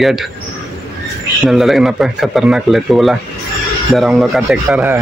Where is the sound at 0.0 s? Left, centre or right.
Centre.